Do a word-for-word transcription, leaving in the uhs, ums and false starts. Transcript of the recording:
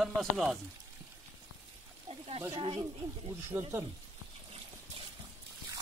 Yanması lazım. Baş ucu, ucu şuradan tutar mı?